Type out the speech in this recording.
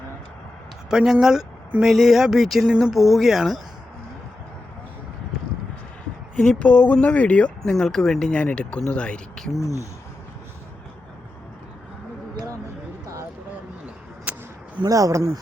അപ്പം ഞങ്ങൾ മെലീഹ ബീച്ചിൽ നിന്നും പോവുകയാണ്. ഇനി പോകുന്ന വീഡിയോ നിങ്ങൾക്ക് വേണ്ടി ഞാൻ എടുക്കുന്നതായിരിക്കും. നമ്മൾ അവിടെ നിന്ന്.